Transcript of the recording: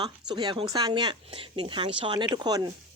สูตรขยายโครงสร้างเนี่ย1หางช้อนนะทุกคน